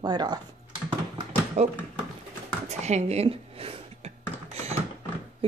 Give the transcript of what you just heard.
Light off. Oh, it's hanging.